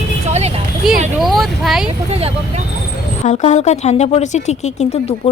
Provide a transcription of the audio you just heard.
চলে না। কি রোদ ভাই! কোথায় যাবো আমরা? হালকা হালকা ঠান্ডা পড়েছে ঠিকই, কিন্তু দুপুর।